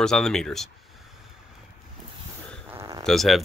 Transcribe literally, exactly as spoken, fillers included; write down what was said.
On the meters. Does have